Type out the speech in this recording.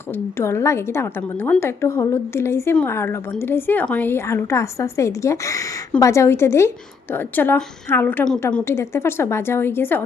ডর লাগে, কিতা করতাম বন্ধুগণ। তো একটু হলুদ দিলাইছি আর লবণ দিলাইছি। এখন এই আলুটা আস্তে আস্তে এদিকে ভাজা হইতে দিই। তো চলো, আলুটা মোটামুটি দেখতে পারছো ভাজা হয়ে গেছে।